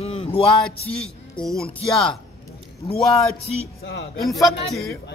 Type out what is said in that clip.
Lwaki ontya? Lwaki? In fact.